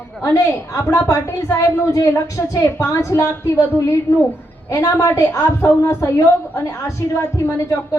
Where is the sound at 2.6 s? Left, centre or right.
Left.